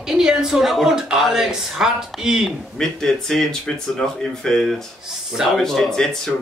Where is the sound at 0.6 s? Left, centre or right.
Centre.